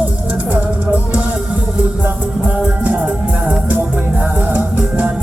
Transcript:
สารวัตรผู้นำพาชาติหน้าก็ไม่ห่างกัน